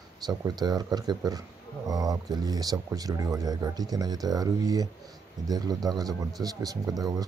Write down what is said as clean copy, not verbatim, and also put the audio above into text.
सब कुछ तैयार करके फिर आपके लिए सब कुछ रेडी हो जाएगा, ठीक है ना। ये तैयार हुई है, देख लो धागा ज़बरदस्त किस्म का धागा।